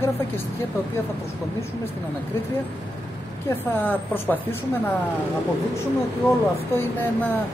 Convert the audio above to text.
Έγγραφα και στοιχεία τα οποία θα προσκομίσουμε στην ανακρίτρια και θα προσπαθήσουμε να αποδείξουμε ότι όλο αυτό είναι ένα